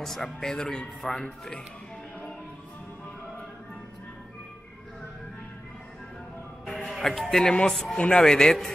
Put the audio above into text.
A Pedro Infante. Aquí tenemos una vedette.